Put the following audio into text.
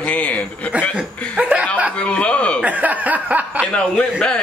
Hand. And I was in love. And I went back.